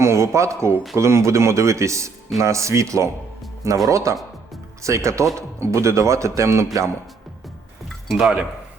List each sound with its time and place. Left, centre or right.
0.0 s speech: right
8.1 s speech: centre